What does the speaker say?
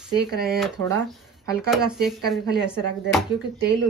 सेक रहे हैं, थोड़ा हल्का हल्का सेक करके खाली ऐसे रख दे रहे हैं, क्योंकि तेल।